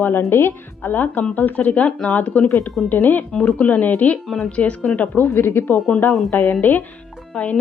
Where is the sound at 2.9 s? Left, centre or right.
Left.